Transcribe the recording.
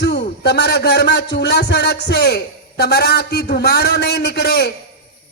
તમારા ઘરમાં ચૂલા સળગશે, તમારા આંખથી ધુમાડો નહીં નીકળે.